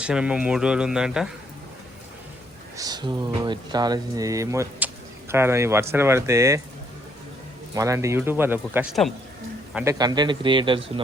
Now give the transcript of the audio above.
వర్షం ఏమో 3 రోజులు ఉందంట. సో ఎట్లా ఆలోచించి ఏమో కానీ ఈ వర్షాలు పడితే అలాంటి యూట్యూబర్లకు కష్టం. అంటే కంటెంట్ క్రియేటర్స్ ఉన్న.